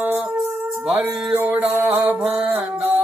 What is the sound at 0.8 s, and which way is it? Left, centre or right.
Music, right.